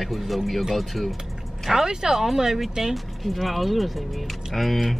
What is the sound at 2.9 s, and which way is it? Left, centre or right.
Speech, centre.